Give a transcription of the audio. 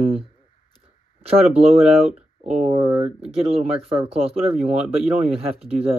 Try to blow it out or get a little microfiber cloth, whatever you want, but you don't even have to do that.